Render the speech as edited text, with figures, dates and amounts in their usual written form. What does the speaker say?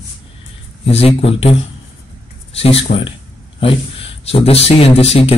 is equal to c squared, right? So this c and this c